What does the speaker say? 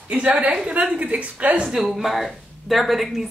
Je zou denken dat ik het expres doe, maar daar ben ik niet.